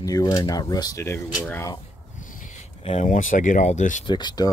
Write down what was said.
Newer and not rusted everywhere out. And once I get all this fixed up,